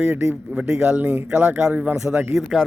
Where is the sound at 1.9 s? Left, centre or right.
Centre.